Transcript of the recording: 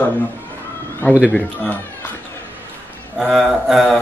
Avode biro.